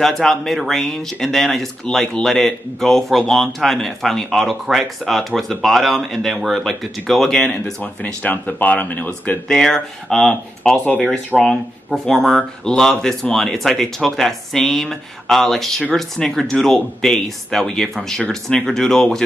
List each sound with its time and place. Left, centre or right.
0.0 s speech: centre
7.8 s speech: left
9.5 s speech: centre